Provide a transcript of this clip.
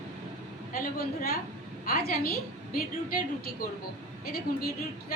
Hello বন্ধুরা, আজ আমি বিটরুটের রুটি করব। এই দেখুন, বিটরুটটা।